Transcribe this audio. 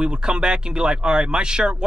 We would come back and be like, all right, my shirt